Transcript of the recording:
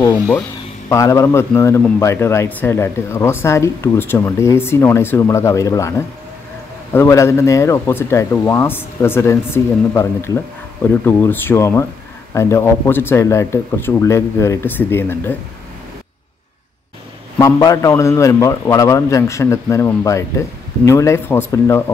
പോകുമ്പോൾ പാലപ്പറമ്പ് എത്തുന്നതിന് മുമ്പായിട്ട് റൈറ്റ് സൈഡിലായിട്ട് Rossari tourist ഹോമുണ്ട്. AC non AC റൂമുകളൊക്കെ available ആണ്. അതുപോലെ അതിന്റെ നേരെ ഓപ്പോസിറ്റായിട്ട് വാസ് റെസിഡൻസി എന്ന് പറഞ്ഞിട്ടുള്ള ഒരു ടൂറിസ്റ്റ് ഹോം അതിന്റെ ഓപ്പോസിറ്റ് സൈഡിലായിട്ട് കുറച്ച് ഉള്ളിലേക്ക് കയറിയിട്ട് സ്ഥിതി ചെയ്യുന്നുണ്ട്. മമ്പാട് ടൗണിൽ നിന്ന് വരുമ്പോൾ വളപുറം ജംഗ്ഷൻ എത്തുന്നതിന് മുമ്പായിട്ട് ന്യൂ ലൈഫ് ഹോസ്പിറ്റലിന്റെ